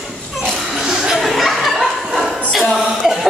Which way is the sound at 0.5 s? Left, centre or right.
Centre.